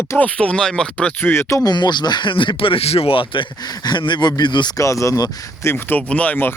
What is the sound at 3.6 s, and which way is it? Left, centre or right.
Speech, left.